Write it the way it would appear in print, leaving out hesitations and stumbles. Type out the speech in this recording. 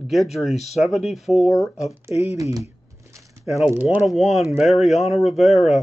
Guidry, 74 of 80. And a 1 of 1, Mariano Rivera.